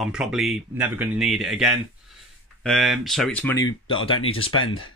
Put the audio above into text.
I'm probably never going to need it again. So it's money that I don't need to spend.